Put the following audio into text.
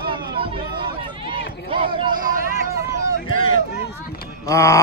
Ah.